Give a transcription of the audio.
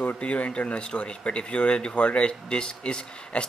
Stored to your internal storage. But if your default disk is